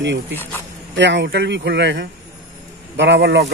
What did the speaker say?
नहीं होती। यहाँ होटल भी खुल रहे हैं बराबर। लॉकडाउन।